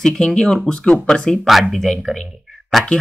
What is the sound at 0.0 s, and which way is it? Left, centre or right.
Speech, centre.